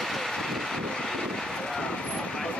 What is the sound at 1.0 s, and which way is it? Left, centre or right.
Vehicle, centre.